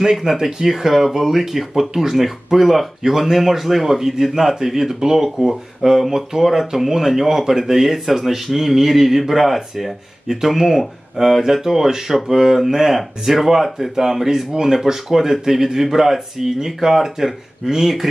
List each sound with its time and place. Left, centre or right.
0.0 s speech: centre